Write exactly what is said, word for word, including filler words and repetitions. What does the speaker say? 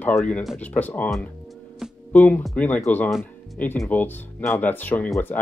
Power unit. I just press on, boom, green light goes on, eighteen volts. Now that's showing me what's